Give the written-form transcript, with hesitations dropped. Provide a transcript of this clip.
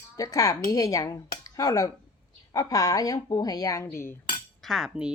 จะคาบหนีเฮ็ดหยัง เฮาละเอาผ้าหยังปูให้อย่างดี คาบหนี